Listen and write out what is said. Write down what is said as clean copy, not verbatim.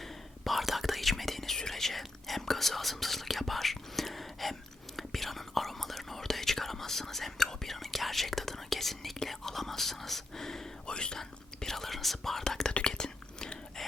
Bardakta içmediğiniz sürece hem gazı hazımsızlık yapar, hem biranın aromalarını ortaya çıkaramazsınız, hem de o biranın gerçek tadını kesinlikle alamazsınız. O yüzden biralarınızı bardakta tüketin.